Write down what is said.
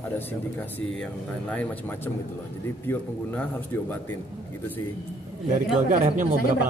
Ada sindikasi yang lain-lain macam-macam gitu loh. Jadi pure pengguna harus diobatin gitu sih. Dari keluarga rehabnya mau berapa